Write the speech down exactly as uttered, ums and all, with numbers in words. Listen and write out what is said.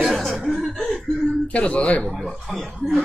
キャラじゃないもんね。